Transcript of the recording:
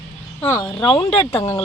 Rounded தங்கங்களா.